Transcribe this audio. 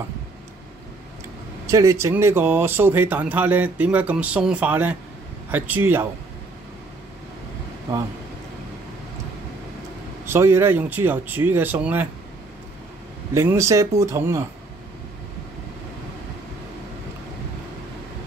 即係你整呢個酥皮蛋撻咧，點解咁鬆化咧？係豬油啊！所以咧，用豬油煮嘅餸咧，零舍不同啊！